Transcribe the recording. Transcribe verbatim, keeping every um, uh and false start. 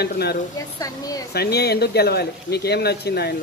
అంటున్నారు. ఎస్, సన్నీ. సన్నీ ఎందుకు గెలవాలి? మీకేం నచ్చింది ఆయనలో?